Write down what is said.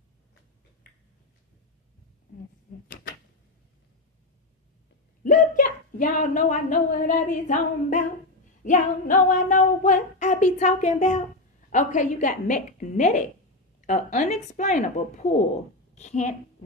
Look, y'all know I know what I be talking about. Y'all know I know what I be talking about. Okay, you got magnetic, an unexplainable pull can't.